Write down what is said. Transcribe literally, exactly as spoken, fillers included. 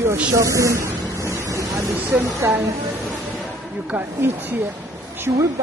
Your shopping at the same time you can eat here. Should we buy?